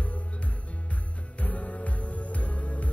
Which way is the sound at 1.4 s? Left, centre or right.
Left.